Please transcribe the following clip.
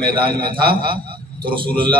मैदान में था तो रसूलुल्लाह।